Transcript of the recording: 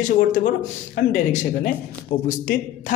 করতে পারো, আমি ডাইরেক্ট সেখানে উপস্থিত।